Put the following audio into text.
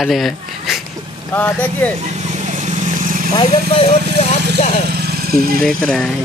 रहे हैं। देखिए वायरल में होती आ चुका है, देख रहे हैं।